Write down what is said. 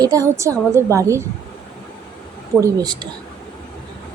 এটা হচ্ছে আমাদের বাড়ির পরিবেশটা।